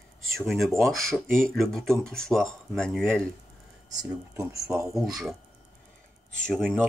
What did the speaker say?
Sur une broche, et le bouton poussoir manuel, c'est le bouton poussoir rouge, sur une